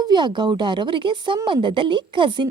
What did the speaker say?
ಗೌಡರವರಿಗೆ ಸಂಬಂಧದಲ್ಲಿ ಕಸಿನ್.